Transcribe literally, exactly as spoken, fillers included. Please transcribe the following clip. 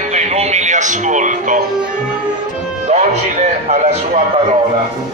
In umile ascolto, docile alla sua parola.